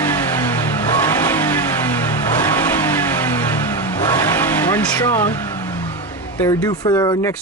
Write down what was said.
Run strong. They're due for their next